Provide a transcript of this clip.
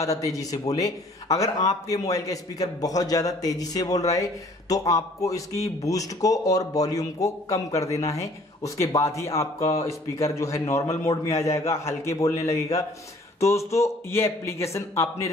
ज़्यादा तेजी से बोले। अगर आपके मोबाइल का स्पीकर बहुत ज़्यादा तेजी से बोल रहा है तो आपको इसकी बूस्ट को और वॉल्यूम को कम कर देना है। उसके बाद ही आपका स्पीकर जो है नॉर्मल मोड में आ जाएगा, हल्के बोलने लगेगा। तो दोस्तों ये एप्लीकेशन आपने